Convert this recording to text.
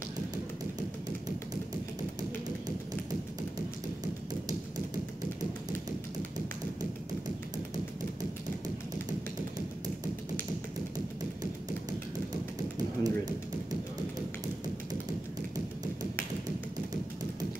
100.